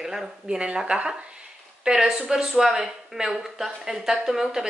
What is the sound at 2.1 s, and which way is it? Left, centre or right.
Speech, centre.